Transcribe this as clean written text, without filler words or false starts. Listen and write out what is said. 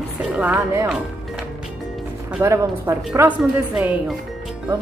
Sei lá, né, ó. Agora vamos para o próximo desenho.